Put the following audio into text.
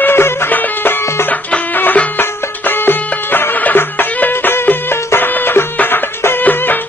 (no speech)